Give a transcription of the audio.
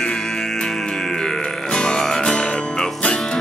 I had nothing.